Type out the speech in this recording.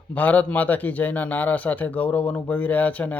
ભારત માતા કી જયના નારા સાથે ગૌરવ અનુભવી રહ્યા છે અને.